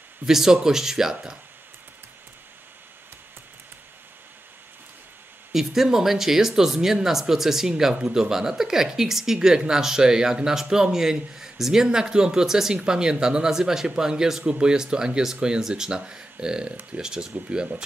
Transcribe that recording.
Wysokość świata. I w tym momencie jest to zmienna z processinga wbudowana, tak jak x, y nasze, jak nasz promień, zmienna, którą processing pamięta, no nazywa się po angielsku, bo jest to angielskojęzyczna. Tu jeszcze zgubiłem.